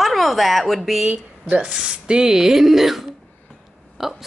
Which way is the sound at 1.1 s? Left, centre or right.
Right.